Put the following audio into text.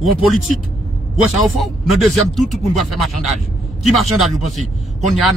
Ou an politik, ou wè sa yo fè w? Nan dezyèm tou, tout moun pral fè machandaj. Ki machandaj ou panse? Kounye a.